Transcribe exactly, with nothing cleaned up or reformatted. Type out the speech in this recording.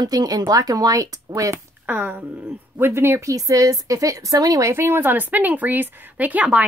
Something in black and white with um, wood veneer pieces. If it so anyway, if anyone's on a spending freeze, they can't buy.